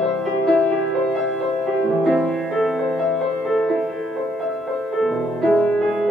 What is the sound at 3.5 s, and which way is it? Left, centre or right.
Music, centre.